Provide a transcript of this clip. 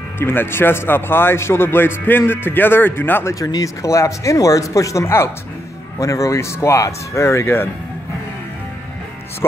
Keeping that chest up high, shoulder blades pinned together. Do not let your knees collapse inwards. Push them out whenever we squat. Very good.